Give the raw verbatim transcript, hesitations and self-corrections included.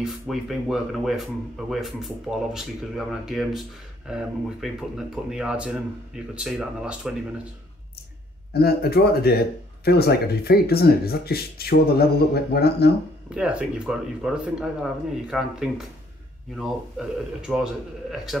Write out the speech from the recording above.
We've, we've been working away from away from football, obviously, because we haven't had games, um, and we've been putting the, putting the yards in, and you could see that in the last twenty minutes. And a, a draw today feels like a defeat, doesn't it? Does that just show the level that we're, we're at now? Yeah, I think you've got you've got to think like that, haven't you? You can't think, you know, a, a draw's acceptable.